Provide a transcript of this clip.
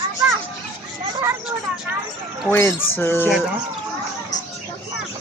Quails.